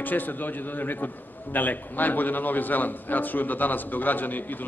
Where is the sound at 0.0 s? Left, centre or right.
Left.